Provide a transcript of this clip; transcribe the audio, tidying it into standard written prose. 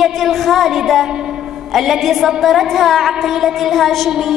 الخالدة التي سطرتها عقيلة الهاشمية.